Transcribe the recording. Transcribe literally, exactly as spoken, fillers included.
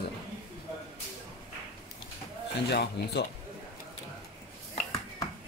先加红色。